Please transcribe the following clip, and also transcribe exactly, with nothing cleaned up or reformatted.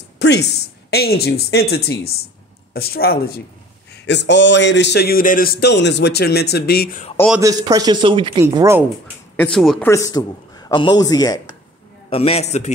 Priests, angels, entities, astrology. It's all here to show you that a stone is what you're meant to be. All this pressure so we can grow into a crystal, a mosaic, a masterpiece.